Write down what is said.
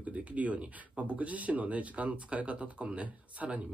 できるように、僕自身のね、時間の使い方とかもね、さらに